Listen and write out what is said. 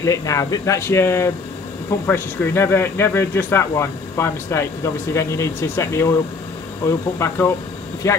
Lit now. That's your pump pressure screw. Never adjust that one by mistake, because obviously then you need to set the oil pump back up. If you